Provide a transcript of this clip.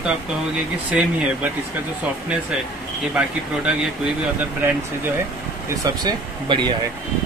तो आप कहोगे कि सेम ही है, बट इसका जो सॉफ्टनेस है ये बाकी प्रोडक्ट या कोई भी अदर ब्रांड से जो है ये सबसे बढ़िया है।